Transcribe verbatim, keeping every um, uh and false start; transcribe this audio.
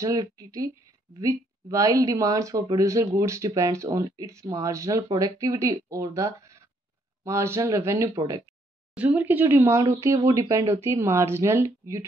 Utility which while demands for producer goods depends on its marginal productivity or the marginal revenue product. Consumer की जो demand होती है वो depend होती है marginal.